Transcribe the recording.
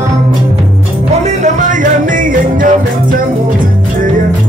Bɔne na mayɛ ne yɛ Nyame ntam teteeɛ.